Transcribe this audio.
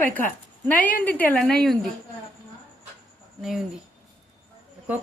खा. नाही येऊन दे त्याला, नाही येऊन दे, नाही येऊन दे.